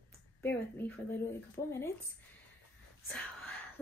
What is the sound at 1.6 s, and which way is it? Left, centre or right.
Speech, left.